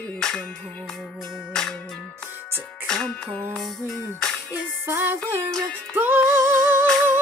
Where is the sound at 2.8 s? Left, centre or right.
Centre.